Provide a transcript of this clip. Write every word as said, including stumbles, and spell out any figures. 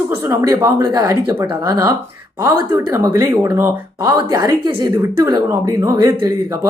கிறிஸ்து நம்முடைய பாவங்களுக்காக அடிக்கப்பட்டார். ஆனால் பாவத்தை விட்டு நம்ம விலகி ஓடணும், பாவத்தை அறிக்கை செய்து விட்டு விலகணும் அப்படின்னு வேதத்தில் எழுதியிருக்கு. அப்போ.